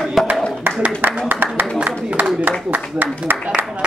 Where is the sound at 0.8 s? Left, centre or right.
Right.